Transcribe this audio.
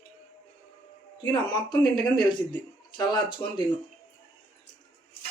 తిన మొత్తం తింటే కానీ తెలిసిద్ది, చల్లార్చుకొని తిను.